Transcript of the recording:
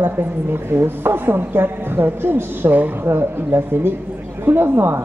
La paire numéro 64, James Shore, il a sellé couleur noire.